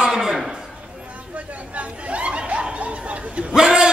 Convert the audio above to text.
Parliament. When I